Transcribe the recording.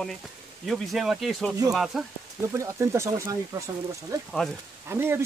यो विषयमा केही सोच्नु भएको छ? यो पनि अत्यन्त समसामयिक प्रश्न गर्नुभयो सरले। हजुर। हामीले यो।